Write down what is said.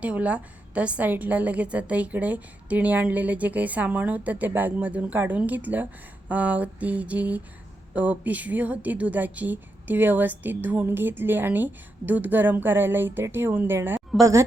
ठेवला. तर साईडला लगेच आता इकडे तिने आणलेलं जे काही सामान होतं ते बॅगमधून काढून घेतलं. ती जी पिशवी होती दुधाची ती व्यवस्थित धुवून घेतली आणि दूध गरम करायला इथे ठेवून देणार. बघत.